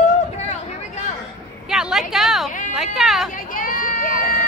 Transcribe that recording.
Girl, here we go. Yeah, let go. Let go. Yeah, yeah.